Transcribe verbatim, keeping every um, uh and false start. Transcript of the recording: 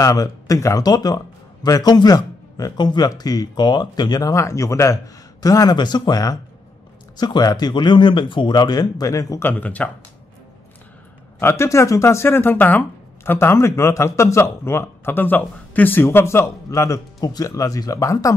Là tình cảm tốt đúng không ạ? Về công việc, công việc thì có tiểu nhân hãm hại nhiều vấn đề. Thứ hai là về sức khỏe. Sức khỏe thì có lưu niên bệnh phù đau đến, vậy nên cũng cần phải cẩn trọng. À, tiếp theo chúng ta xét đến tháng tám. Tháng tám lịch nó là tháng Tân Dậu đúng không ạ? Tháng Tân Dậu thì Sửu gặp Dậu là được cục diện là gì? Là bán tam.